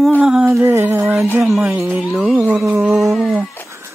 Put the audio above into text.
रे अजमैलो।